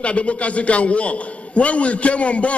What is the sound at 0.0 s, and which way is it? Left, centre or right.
A man's voice, left.